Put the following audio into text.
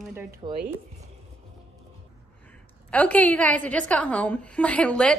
With our toys. Okay, you guys, I just got home. My lip